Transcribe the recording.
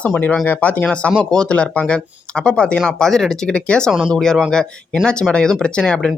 பண்ணிடுவாங்க. பார்த்தீங்கன்னா செம கோவத்தில் இருப்பாங்க. அப்போ பார்த்தீங்கன்னா பதறி அடிச்சுக்கிட்டு கேசவன் வந்து ஓடியாருவாங்க. என்னாச்சு மேடம், எதுவும் பிரச்சனை அப்படின்னு.